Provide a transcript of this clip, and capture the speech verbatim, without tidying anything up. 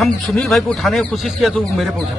हम सुनील भाई को उठाने की कोशिश किया तो वो मेरे पर उठा।